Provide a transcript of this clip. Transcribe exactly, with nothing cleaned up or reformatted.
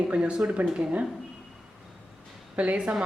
கொஞ்சம் சூடு பண்ணிக்கோங்க. இப்போ லேசாக.